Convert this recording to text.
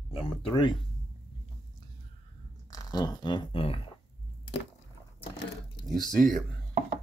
Number 3. You see it.